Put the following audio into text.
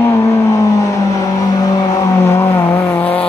(no speech)